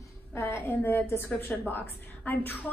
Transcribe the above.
In the description box. I'm trying.